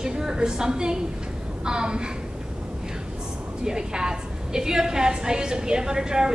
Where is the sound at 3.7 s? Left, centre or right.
Centre.